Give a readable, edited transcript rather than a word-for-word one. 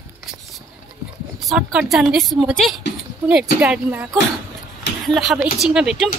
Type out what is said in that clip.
Shortcut जाँदैछु म चाहिँ, उनीहरू चाहिँ गाडीमा आएको। ल अब एकछिनमा भेटौँ।